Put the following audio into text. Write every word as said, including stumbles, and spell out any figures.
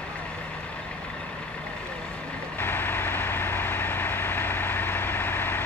(no speech)